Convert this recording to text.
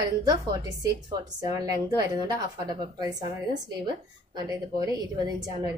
വരുന്നത് 46, 47 ലെങ്ത് വരുന്നുണ്ട്. Affordable price ആണ് വരുന്നത്. സ്ലീവ് നല്ല ഇതുപോലെ 20 ഇഞ്ചാണ് വരുന്നത്.